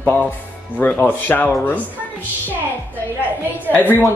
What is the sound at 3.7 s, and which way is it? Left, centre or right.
Speech, left.